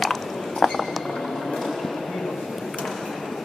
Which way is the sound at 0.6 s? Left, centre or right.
Centre.